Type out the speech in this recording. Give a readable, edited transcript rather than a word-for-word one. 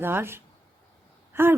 Her